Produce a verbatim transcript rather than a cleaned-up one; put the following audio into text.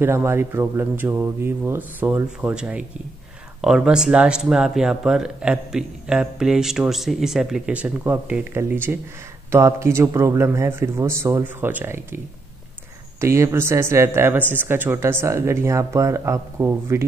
फिर हमारी प्रॉब्लम जो होगी वो सॉल्व हो जाएगी। और बस लास्ट में आप यहाँ पर app app play store से इस एप्लीकेशन को अपडेट कर लीजिए, तो आपकी जो प्रॉब्लम है फिर वो सॉल्व हो जाएगी। तो ये प्रोसेस रहता है बस इसका छोटा सा। अगर यहाँ पर आपको वीडियो।